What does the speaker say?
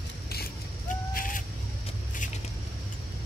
(no speech)